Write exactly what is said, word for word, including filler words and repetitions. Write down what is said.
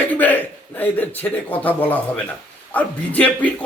দেখবে না, এদের ছেড়ে কথা বলা হবে না। আর বিজেপির।